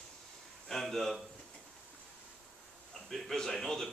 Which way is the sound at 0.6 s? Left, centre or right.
Centre.